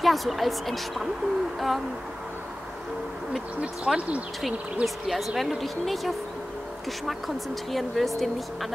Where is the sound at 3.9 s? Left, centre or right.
Centre.